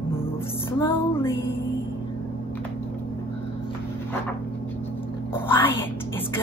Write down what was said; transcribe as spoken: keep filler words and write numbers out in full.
Move slowly. Quiet is good.